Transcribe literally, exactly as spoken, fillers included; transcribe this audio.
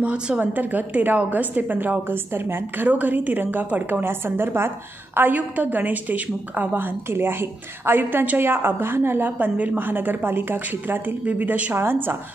महोत्सव अंतर्गत तेरा ऑगस्ट ते पंधरा ऑगस्ट दरम्यान घरोघरी तिरंगा फडकवण्यासंदर्भात आयुक्त गणेश देशमुख आवाहन केले आहे. आयुक्तांच्या या आवाहनाला पनवेल महानगरपालिका क्षेत्रातील विविध शाळांचा.